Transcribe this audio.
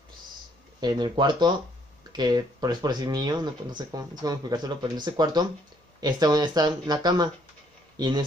En el cuarto, que por decir mío, no sé cómo explicárselo, pero en ese cuarto está la cama. Y en